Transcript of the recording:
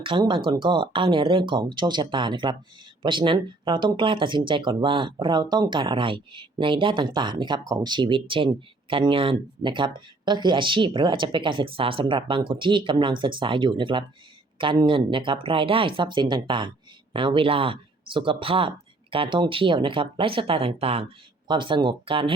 ครั้งบางคนก็อ้างในเรื่องของโชคชะตานะครับ เพราะฉะนั้นเราต้องกล้าตัดสินใจก่อนว่าเราต้องการอะไรในด้านต่างๆนะครับของชีวิต เช่น การงานนะครับ ก็คืออาชีพหรืออาจจะเป็นการศึกษาสำหรับบางคนที่กำลังศึกษาอยู่นะครับ การเงินนะครับ รายได้ทรัพย์สินต่างๆนะเวลาสุขภาพ การท่องเที่ยวนะครับไลฟ์สไตล์ต่างๆ ความสงบการให้